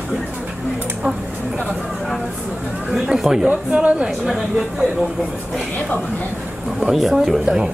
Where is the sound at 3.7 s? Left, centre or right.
Right.